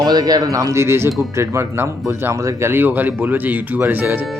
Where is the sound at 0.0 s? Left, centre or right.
Right.